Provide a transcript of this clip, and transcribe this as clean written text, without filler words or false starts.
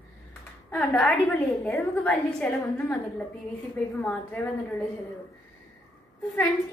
അതുണ്ടോ, അടിപൊളിയല്ലേ? നമുക്ക് വലിയ ചിലവൊന്നും വന്നിട്ടില്ല, PVC pipe മാത്രമേ വന്നിട്ടുള്ളൂ ചിലവ്. ഫ്രണ്ട്സ്,